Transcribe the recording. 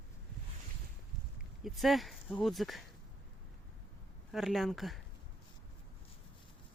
І це гудзик Орлянка.